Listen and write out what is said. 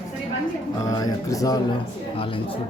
ಕ್ರಿಸಾಲ್ ಆ ಲೆನ್ಸು.